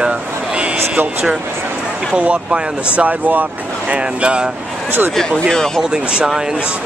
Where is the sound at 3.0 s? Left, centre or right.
Right.